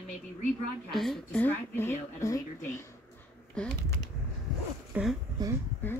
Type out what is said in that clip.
May be rebroadcast with described video at a later date.